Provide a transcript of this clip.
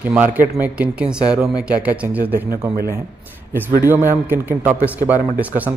कि मार्केट में किन किन शहरों में क्या क्या चेंजेस देखने को मिले हैं। इस वीडियो में हम किन किन टॉपिक्स के बारे में डिस्कशन।